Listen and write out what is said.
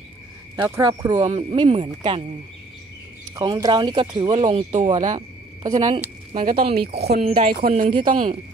แล้วครอบครัวไม่เหมือนกัน ของเรานี่ก็ถือว่าลงตัวแล้ว เพราะฉะนั้นมันก็ต้องมีคนใดคนหนึ่งที่ต้อง